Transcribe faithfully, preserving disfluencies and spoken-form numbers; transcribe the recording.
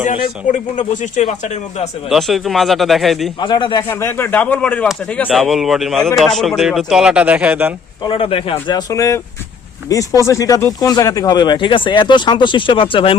পরিপূর্ণ বৈশিষ্ট্য এই বাচ্চাটির মধ্যে আছে ভাই। দর্শক একটু মাজাটা দেখাই দি। মাজাটা দেখেন ভাই, একবার ডাবল বডির বাচ্চা, ঠিক আছে? ডাবল বডির মাজা। দর্শকদের একটু তলাটা দেখাই দেন। তলাটা দেখান যে আসলে বিশ পঁচিশ লিটার দুধ কোন জায়গা থেকে হবে ভাই, ঠিক আছে? এত শান্তশিষ্ট বাচ্চা ভাই।